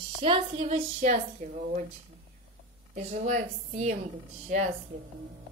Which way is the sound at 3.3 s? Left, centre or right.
Right.